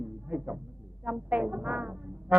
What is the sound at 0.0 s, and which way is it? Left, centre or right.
Music, right.